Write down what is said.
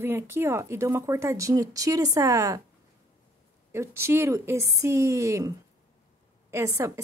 Venho aqui, ó, e dou uma cortadinha, eu tiro essa